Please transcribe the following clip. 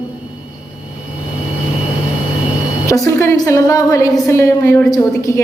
റസൂൽ കരീം സല്ലല്ലാഹു അലൈഹി വസല്ലമയോട് ചോദിക്കുക.